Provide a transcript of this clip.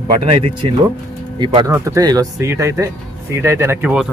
Button అయితే ఇచ్చిండ్రు. ఈ బటన్ ఒత్తితే ఇగో సీట్ అయితే వెనక్కి పోతుంది.